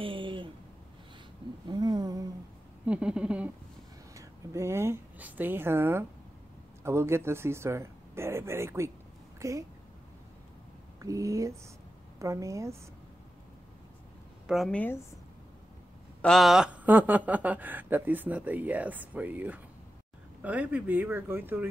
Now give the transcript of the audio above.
Baby, stay, huh? I will get the scissor very, very quick. Okay? Please? Promise? Promise? Ah, that is not a yes for you. Okay, baby, we're going to